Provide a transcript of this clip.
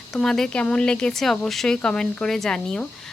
তোমাদের কেমন লেগেছে অবশ্যই কমেন্ট করে জানিও।